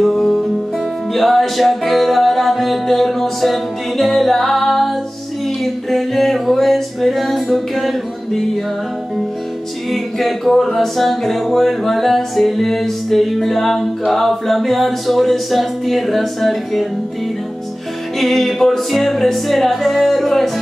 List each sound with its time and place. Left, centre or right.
0.1 s music: centre
9.8 s music: centre
18.2 s music: centre